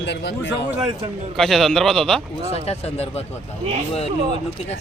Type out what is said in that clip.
कशा संदर्भात होता? ऊसाच्या संदर्भात होता, निवडणुकीच्या.